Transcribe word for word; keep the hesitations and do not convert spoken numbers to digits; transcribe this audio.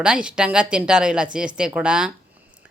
ఇష్టంగా తింటారు ఇలా చేస్తే కూడా.